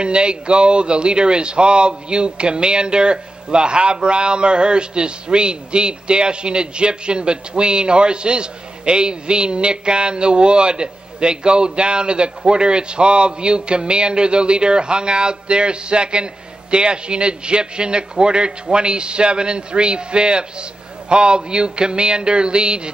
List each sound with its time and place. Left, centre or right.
0.0 s speech: right